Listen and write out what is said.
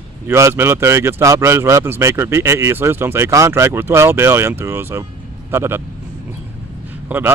U.S. military gets top British weapons maker BAE Systems a contract worth $12 billion to.